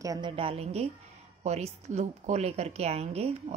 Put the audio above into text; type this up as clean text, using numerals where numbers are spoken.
के अंदर डालेंगे और इस लूप को लेकर के आएंगे।